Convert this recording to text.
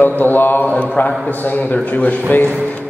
About the law and practicing their Jewish faith.